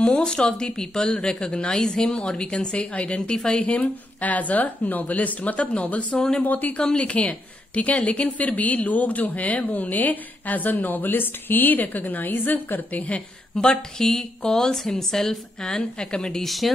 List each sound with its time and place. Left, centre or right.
0.0 s a woman's voice: centre
6.1 s a woman's voice: centre
6.4 s a woman's voice: left
13.6 s a woman's voice: centre
16.4 s speech: centre